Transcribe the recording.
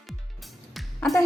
आता.